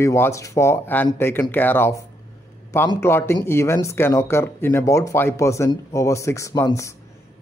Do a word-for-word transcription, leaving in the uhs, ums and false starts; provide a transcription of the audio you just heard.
Watched for and taken care of. Pump clotting events can occur in about five percent over six months.